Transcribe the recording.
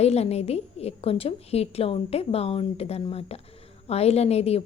Oil అనేది కొంచెం హీట్లో ఉంటే బాగుంటుంది అనమాట. ఆయిల్ అనేది.